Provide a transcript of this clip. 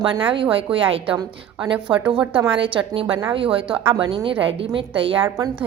બનાવી હોય કોઈ આઈટમ અને ફટોફટ તમારે ચટણી બનાવવી હોય તો આ બનીને રેડીમેડ તૈયાર પણ થઈ.